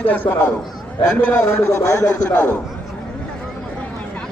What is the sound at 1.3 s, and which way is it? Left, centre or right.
Speech, left.